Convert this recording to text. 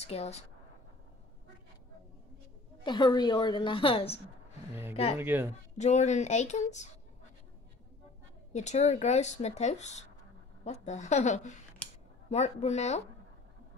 Skills. Gotta reorganize. Yeah, get them together. Jordan Akins. Yetur Gross Matos. What the? Mark Brunell.